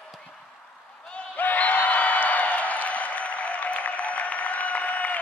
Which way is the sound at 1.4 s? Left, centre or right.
Left.